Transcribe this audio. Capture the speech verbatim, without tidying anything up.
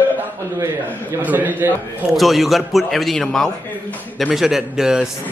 On the way. So you gotta put everything in your mouth. Then make sure that the.